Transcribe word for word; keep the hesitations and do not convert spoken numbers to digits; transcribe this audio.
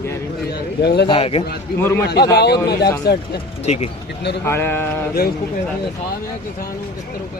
हा का? मुरमाटी. ठीक आहे. काळ्या.